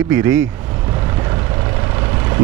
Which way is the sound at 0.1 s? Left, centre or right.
Centre.